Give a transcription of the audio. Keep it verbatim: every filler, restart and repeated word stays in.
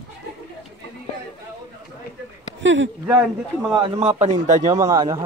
Diyan, dito yung mga ano, mga paninda nyo, mga ano.